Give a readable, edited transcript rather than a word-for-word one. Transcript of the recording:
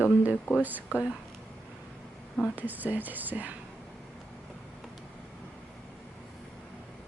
없는데 꼬였을까요? 아, 됐어요, 됐어요.